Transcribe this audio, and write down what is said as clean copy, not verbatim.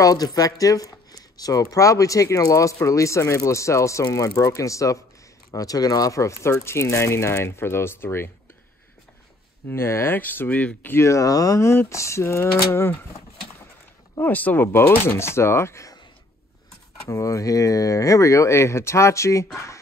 All defective, so probably taking a loss, but at least I'm able to sell some of my broken stuff. I took an offer of $13.99 for those three. Next, we've got, oh, I still have a Bose in stock. Hello here. Here we go, a Hitachi.